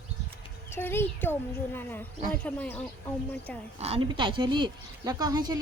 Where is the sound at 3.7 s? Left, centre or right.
Right.